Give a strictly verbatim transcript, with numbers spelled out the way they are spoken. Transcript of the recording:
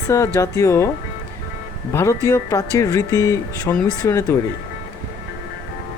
জাতীয় ভারতীয় প্রাচীন রীতি সংমিশ্রণে তৈরি।